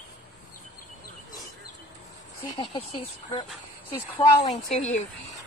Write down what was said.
She's crawling to you.